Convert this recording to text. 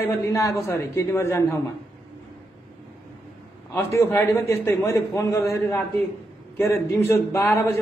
Driver लिन आएको छ अरे केटीमारी जाने ठाउँमा। अस्तिको फ्राइडे पनि त्यस्तै, मैले फोन गर्दाखेरि राति के अरे दिउँसो 12 बजी।